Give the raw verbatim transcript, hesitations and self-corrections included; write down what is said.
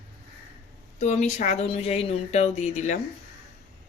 তো আমি স্বাদ অনুযায়ী নুনটাও দিয়ে দিলাম।